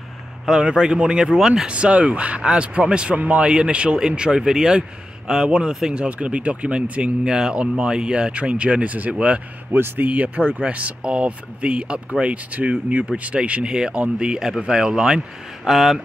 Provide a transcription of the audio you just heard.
Hello and a very good morning, everyone. So, as promised from my initial intro video, one of the things I was going to be documenting on my train journeys, as it were, was the progress of the upgrade to Newbridge Station here on the Ebbw Vale line.